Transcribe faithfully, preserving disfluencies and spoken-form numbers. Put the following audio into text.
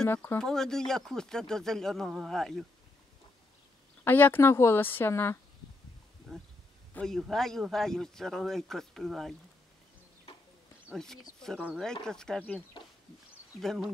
Яку? Поведу я куста до зеленого гаю. А як на голос яна? Ой, гаю, гаю, соловейко співає. Ось соловейко скаже, де.